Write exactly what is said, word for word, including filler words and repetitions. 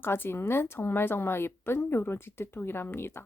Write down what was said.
까지 있는 정말 정말 예쁜 요런 뒤태통이랍니다.